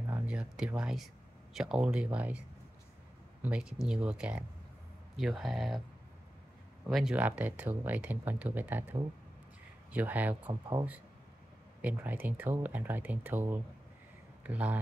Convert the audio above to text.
On your device, your old device, make it new again. You have, when you update to 18.2 beta 2, you have compose in writing tool and writing tool.